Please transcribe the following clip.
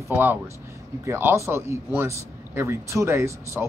Hours. You can also eat once every 2 days, so